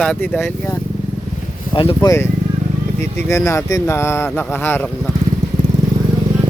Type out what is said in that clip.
Dati dahil nga ano po eh, titignan natin na nakaharang na.